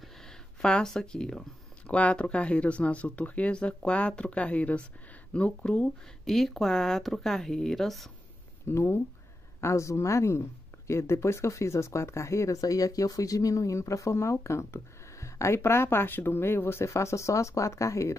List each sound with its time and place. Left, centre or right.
0.0 s a sound: centre
1.9 s speech: left
6.2 s speech: centre
8.6 s speech: left